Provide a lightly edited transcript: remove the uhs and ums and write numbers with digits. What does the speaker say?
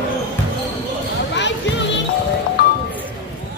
All right, Julian.